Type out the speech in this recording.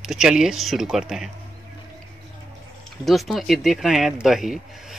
तो चलिए शुरू करते हैं। दोस्तों, ये देख रहे हैं दही।